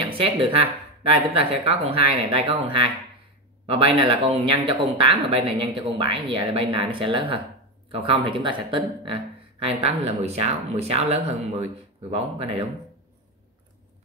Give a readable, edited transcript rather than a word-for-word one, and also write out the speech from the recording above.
Nhận xét được ha. Đây chúng ta sẽ có con 2 này, đây có con 2. Và bên này là con nhân cho con 8 và bên này nhân cho con 7, như vậy là bên này nó sẽ lớn hơn. Còn không thì chúng ta sẽ tính 2 8 là 16, 16 lớn hơn 10, 14, cái này đúng.